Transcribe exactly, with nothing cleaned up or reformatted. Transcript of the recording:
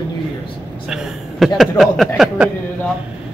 New Year's. So we kept it all decorated it up.